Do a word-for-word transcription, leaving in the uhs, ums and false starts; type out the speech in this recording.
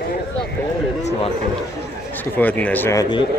تبارك الله. شوفوا هاد النعجه هادي.